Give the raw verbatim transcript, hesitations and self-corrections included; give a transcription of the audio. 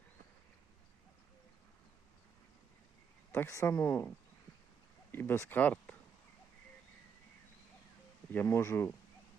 Так само і без карт я можу.